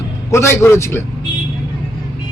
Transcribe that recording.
কোথায় করেছিলেন?